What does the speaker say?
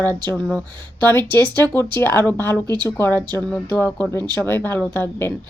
জন্য। তো আমি চেষ্টা করছি আরও ভালো কিছু করার জন্য। দোয়া করবেন, সবাই ভালো থাকবেন।